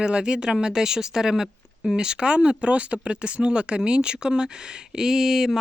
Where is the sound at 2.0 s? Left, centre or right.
Centre.